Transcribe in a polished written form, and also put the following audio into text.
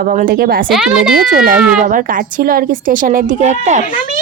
বাবা আমাদেরকে বাসে তুলে দিয়ে চলে আসবে। বাবার কাজ ছিল আর কি স্টেশনের দিকে একটা।